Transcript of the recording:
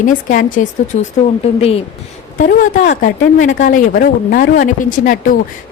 Scan చేస్తూ చూస్తూ ఉంటుంది. తరువాత ఆ కర్టెన్ వెనకాల ఎవరో ఉన్నారు అనిపించినట్టు.